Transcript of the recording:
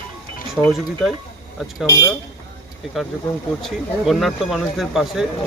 সহযোগিতায় আজকে আমরা এই কার্যক্রম করছি বন্যার্ত মানুষদের পাশে।